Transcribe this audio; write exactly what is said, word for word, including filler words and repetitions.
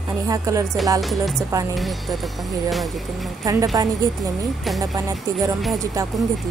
आणि ह्या कलरचं लाल कलरचं पाणी निघतं तर हिरव्या भाजीतून. मग थंड पाणी घेतलं मी, थंड पाण्यात ती गरम भाजी टाकून घेतली.